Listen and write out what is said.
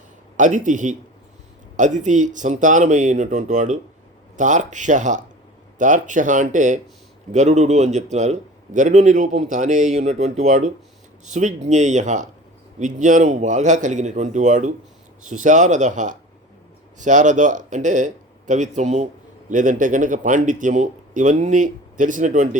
అదితి, అదితి సంతానమైనటువంటి వాడు. తార్క్ష, తార్క్ష అంటే గరుడు అని చెప్తున్నారు. గరుడుని రూపం తానే అయి ఉన్నటువంటి వాడు. సువిజ్ఞేయ, విజ్ఞానము బాగా కలిగినటువంటి వాడు. సుశారద, శారద అంటే కవిత్వము లేదంటే కనుక పాండిత్యము, ఇవన్నీ తెలిసినటువంటి.